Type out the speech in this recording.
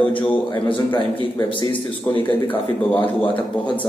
जो Amazon prime की एक वेब सीरीज थी उसको लेकर भी काफी बवाल हुआ था, बहुत।